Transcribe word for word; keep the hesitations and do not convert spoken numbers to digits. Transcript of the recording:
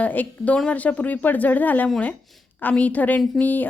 एक दोन वर्षापूर्वी पडझड झाल्यामुळे आम्ही इथं रेंटनी.